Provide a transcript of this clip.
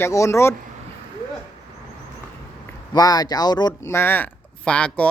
จะโอนรถ ว่าจะเอารถมาฝากก่อน.